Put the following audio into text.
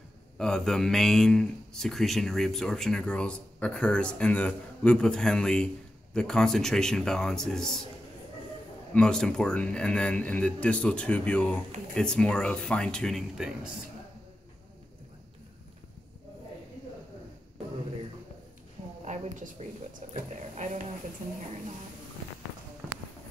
The main secretion and reabsorption occurs in the loop of Henle. The concentration balance is most important, and then in the distal tubule, it's more of fine-tuning things. Over there. I would just read what's over there. I don't know if it's in here or not.